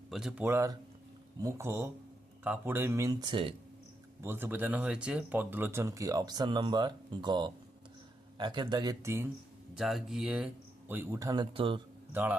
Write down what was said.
বলছে পোড়ার মুখো কাপড়ে মিনছে বলতে বোঝানো হয়েছে পদ্মলোচনকে, অপশান নাম্বার গ। একের দাগে 3, যা গিয়ে ওই উঠানে তোর দাঁড়া।